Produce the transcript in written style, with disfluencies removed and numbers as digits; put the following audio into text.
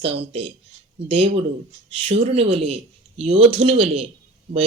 ఉంటే దేవుడు శూరుని వలె, యోధుని వలె.